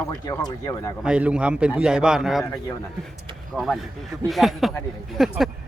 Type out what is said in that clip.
เกี่ยวเขาก็เกี่ยวนะ ให้ลุงหำเป็นผู้ใหญ่บ้านนะครับ ก็เกี่ยวนั่นก็มันคือปีกายที่เขาคันนี้เลยเกี่ยว